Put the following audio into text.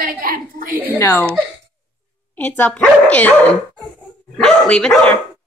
Again, please. No. It's a pumpkin. No, leave it there.